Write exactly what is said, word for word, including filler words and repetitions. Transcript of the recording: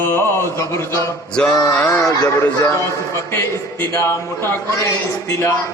জবর জ। জ জবর জ। সিফাতে ইস্তিলা, মোটা করে ইস্তিলা।